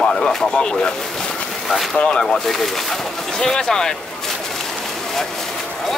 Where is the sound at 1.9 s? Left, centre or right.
Centre.